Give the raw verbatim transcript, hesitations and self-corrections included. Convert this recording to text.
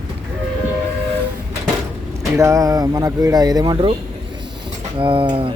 ఇక్కడ మనకు ఇక్కడ ఏదేమంటారు.